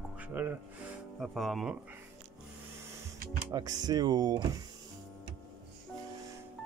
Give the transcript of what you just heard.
Couchage, apparemment. Accès au.